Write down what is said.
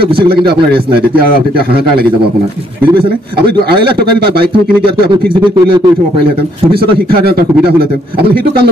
Gucci গ'লে কিন্তু আপোনাৰ ৰেষ্ট নাই, তেতিয়া আৰু তেতিয়া হাহাকাৰ লাগি যাব আপোনাৰ, বুজি পাইছেনে? আপুনি 2.5 লাখ টকা দি তাৰ বাইকখন কিনি দিয়াতকৈ আপুনি ফিক্স ডিপ'জিট কৰিলে কৰি থ'ব পাৰিলেহেঁতেন, ভৱিষ্যতৰ শিক্ষাৰ কাৰণে তাৰ সুবিধা হ'লহেঁতেন। আপুনি সেইটো কাম।